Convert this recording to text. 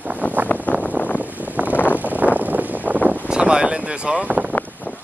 참 아일랜드에서.